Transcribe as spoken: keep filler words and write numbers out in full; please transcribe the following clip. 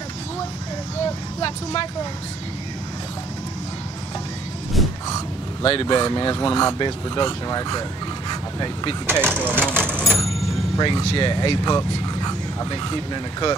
A boy and a girl. You got two micros. Ladybag, man, it's one of my best production right there. I paid fifty K for a mama. She was pregnant, she had eight pups. I've been keeping in the cut.